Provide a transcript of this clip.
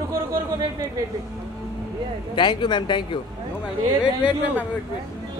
रुको रुको रुको, wait wait wait wait. Thank you ma'am, thank you. No ma'am, wait wait ma'am, wait wait.